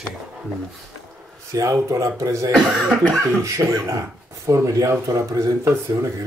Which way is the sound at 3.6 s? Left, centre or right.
Right.